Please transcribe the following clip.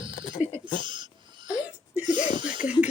Kanka.